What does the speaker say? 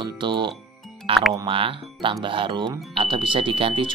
Untuk aroma tambah harum, atau bisa diganti.